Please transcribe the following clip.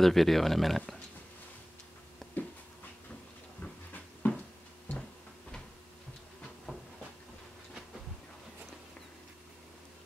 Other video in a minute.